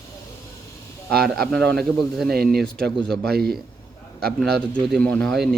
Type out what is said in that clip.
আর আপনারা অনেকে বলতেছেন এই নিউজটা গুজব। ভাই, আপনার যদি মনে হয়।